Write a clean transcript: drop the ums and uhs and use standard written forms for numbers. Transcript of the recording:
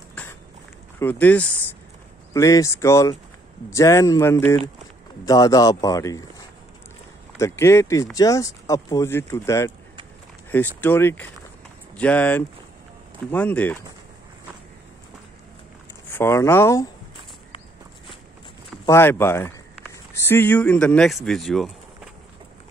To this place called Jain Mandir Dadabari. The gate is just opposite to that historic Jain Mandir. For now, bye bye. See you in the next video.